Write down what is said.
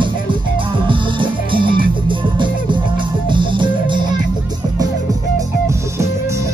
Aku.